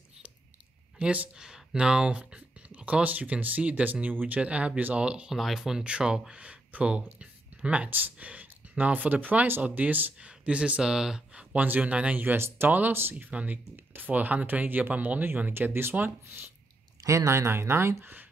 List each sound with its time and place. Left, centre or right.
0.9 s speech: right
1.3 s speech: centre
5.3 s speech: centre
6.4 s speech: right
7.9 s speech: right
8.3 s speech: right
10.2 s speech: right
10.8 s speech: centre
11.5 s speech: right
12.2 s speech: right
17.0 s speech: right